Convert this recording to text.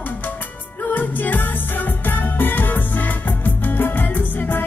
Ludzie noszą kapelusze, kapelusze.